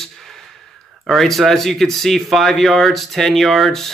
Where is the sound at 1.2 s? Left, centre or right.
Centre.